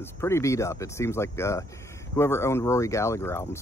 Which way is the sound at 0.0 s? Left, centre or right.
Centre.